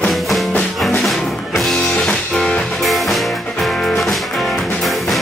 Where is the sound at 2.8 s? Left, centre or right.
Centre.